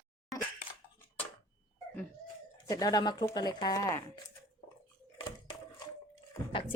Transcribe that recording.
เสร็จแล้วเรามาคลุกกันเลยค่ะ ผัก